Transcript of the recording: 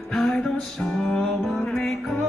太多傻話未講。